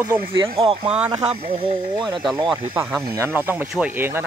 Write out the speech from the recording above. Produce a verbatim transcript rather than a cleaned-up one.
ส่งเสียงออกมานะครับ โอ้โหเราจะรอดหรือเปล่าครับงั้นเราต้องไปช่วยเองแล้วนะ